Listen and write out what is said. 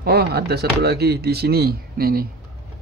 Oh, ada satu lagi di sini. Nih.